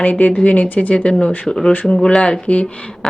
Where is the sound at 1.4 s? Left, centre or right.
Centre.